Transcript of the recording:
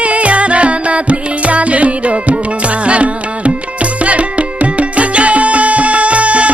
আরা নাতি আলীর কুমার।